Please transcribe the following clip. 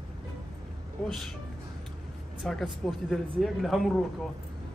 خۆش چاکە سپۆرتی دەرەجە یەک لە هەموو ڕۆکەوە.